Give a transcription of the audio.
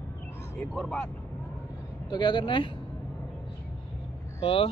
एक और बार। तो क्या करना है?